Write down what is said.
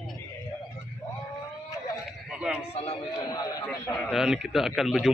Dan kita akan berjumpa.